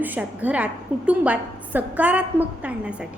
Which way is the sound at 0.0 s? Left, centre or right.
Centre.